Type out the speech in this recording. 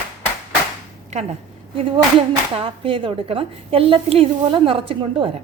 കണ്ട, ഇതുപോലെ ഒന്ന് ടാപ്പ് ചെയ്ത് കൊടുക്കണം. എല്ലാത്തിലും ഇതുപോലെ നിറച്ചും കൊണ്ട് വരാം.